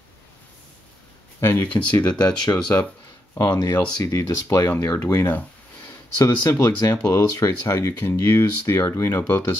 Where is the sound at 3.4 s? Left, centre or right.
Left.